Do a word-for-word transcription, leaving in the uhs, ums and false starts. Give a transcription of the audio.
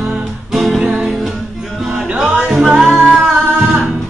Một ngày đôi mắt.